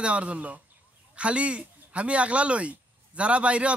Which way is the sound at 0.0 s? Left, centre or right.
Centre.